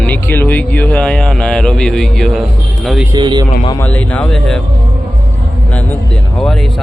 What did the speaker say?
નિખિલ હુઈ ગયો છે અહીંયા ને રવિ હુઈ ગયો છે. નવી શેરડી હમણાં મામા લઈને આવે છે ને મૂક દે ને સવારે.